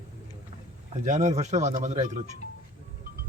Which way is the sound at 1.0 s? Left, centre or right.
Right.